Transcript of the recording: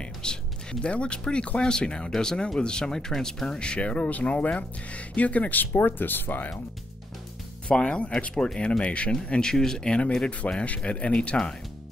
That looks pretty classy now, doesn't it, with the semi-transparent shadows and all that? You can export this file. File, Export Animation, and choose Animated Flash at any time.